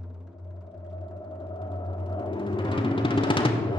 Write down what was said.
(no speech)